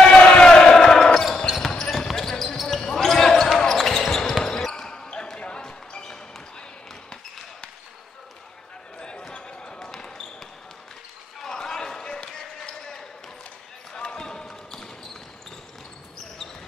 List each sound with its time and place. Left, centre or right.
0.0 s basketball bounce: left
1.9 s a sound: centre
2.5 s basketball bounce: centre
4.8 s basketball bounce: left
9.0 s basketball bounce: left
11.4 s basketball bounce: centre